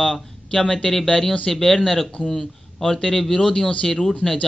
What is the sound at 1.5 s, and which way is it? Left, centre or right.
Speech, centre.